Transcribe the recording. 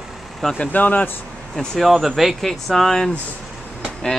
Dunkin' Donuts. You can see all the vacate signs.